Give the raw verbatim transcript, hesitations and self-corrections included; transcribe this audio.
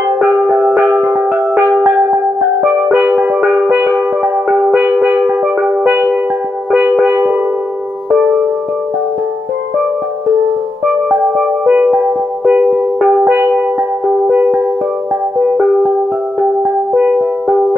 (no speech)